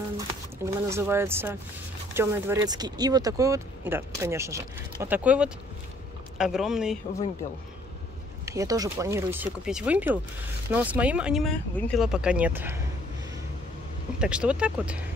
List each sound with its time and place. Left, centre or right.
0.7 s speech: centre
8.5 s speech: centre
14.2 s speech: centre